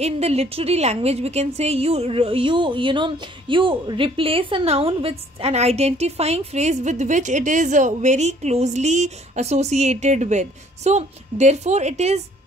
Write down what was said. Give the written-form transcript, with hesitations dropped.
In the literary language, we can say you replace a noun with an identifying phrase with which it is very closely associated with. So therefore it is